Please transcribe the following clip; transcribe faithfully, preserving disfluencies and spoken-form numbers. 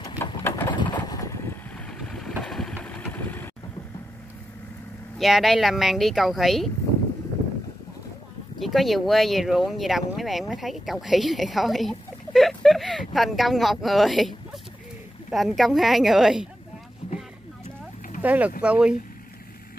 Và đây là màn đi cầu khỉ. Chỉ có về quê, về ruộng, về đồng mấy bạn mới thấy cái cầu khỉ này thôi. Thành công một người, thành công hai người, tới lượt tôi.